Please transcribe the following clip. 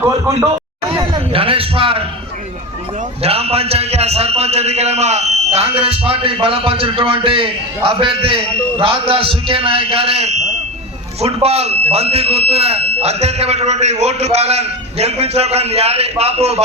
కోరుకుంటూ. గణేష్ పార్ గ్రామ పంచాయతీ సర్పంచ్ ఎన్నికల కాంగ్రెస్ పార్టీ బలపరిచినటువంటి అభ్యర్థి రాధా సుఖే నాయక్ గారే ఫుట్బాల్ బంతి గుర్తున అత్యధికమైనటువంటి ఓట్లు కాలని గెలిపించుకోని యాడి బాపు.